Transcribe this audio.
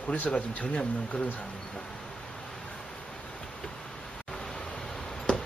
그리스가 지금 전혀 없는 그런 상황입니다.